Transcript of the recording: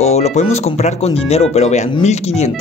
O lo podemos comprar con dinero, pero vean, 1500.